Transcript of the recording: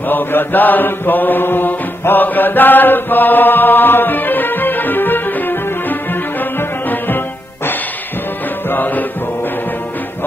Xooga dalko, xooga dalko. Dalko.